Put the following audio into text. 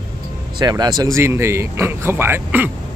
Xe mà đã sơn zin thì không phải.